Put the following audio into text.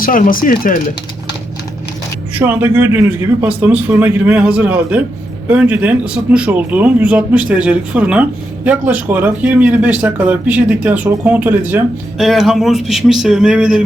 Sarması yeterli. Şu anda gördüğünüz gibi pastamız fırına girmeye hazır halde. Önceden ısıtmış olduğum 160 derecelik fırına yaklaşık olarak 20-25 dakika kadar pişirdikten sonra kontrol edeceğim. Eğer hamurumuz pişmişse ve meyvelerimiz